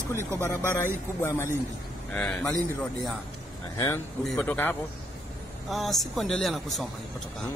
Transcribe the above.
School iko barabara hii kubwa ya Malindi. Malindi Road ya. Ulipotoka hapo? Sikuendelea na kusoma nilipotoka hapo.